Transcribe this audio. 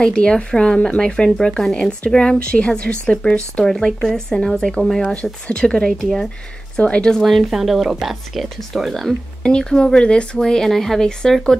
Idea from my friend Brooke on Instagram. She has her slippers stored like this, and I was like, oh my gosh, that's such a good idea. So I just went and found a little basket to store them. And you come over this way and I have a circle.